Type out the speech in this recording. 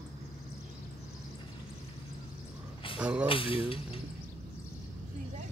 I love you.